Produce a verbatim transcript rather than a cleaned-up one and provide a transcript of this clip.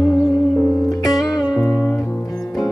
(no speech)